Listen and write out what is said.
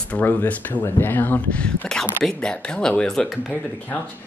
Throw this pillow down. Look how big that pillow is. Look, compared to the couch.